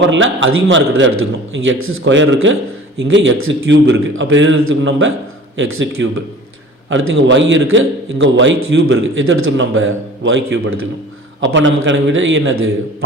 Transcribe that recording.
பவரில் அதிகமாக இருக்கிறத எடுத்துக்கணும். இங்கே எக்ஸ் ஸ்கொயர் இருக்குது, இங்கே எக்ஸ் கியூப் இருக்குது. அப்போ எது எடுத்துக்கணும் நம்ம? X cube. அடுத்து இங்கே ஒய் இருக்குது, இங்கே ஒய் கியூப் இருக்குது. எது எடுத்துக்கணும் நம்ம? ஒய் கியூப் எடுத்துக்கணும். அப்போ நமக்கான விடை என்னது?